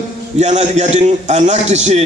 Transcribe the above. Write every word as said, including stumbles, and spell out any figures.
Για, να, για την ανάκτηση.